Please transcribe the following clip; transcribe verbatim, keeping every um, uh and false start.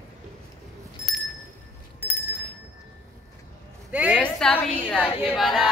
De esta vida llevará.